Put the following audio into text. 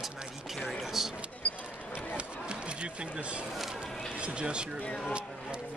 Tonight he carried us. Did you think this suggests you're at a little higher level?